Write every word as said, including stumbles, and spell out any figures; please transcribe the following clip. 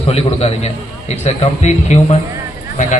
சொல்லிக் கொடுக்காதீங்க. It's a complete human.